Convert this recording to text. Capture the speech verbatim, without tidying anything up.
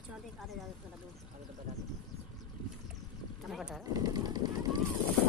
आधे आधे ज़्यादा डब्बे। आधे डब्बा डाल।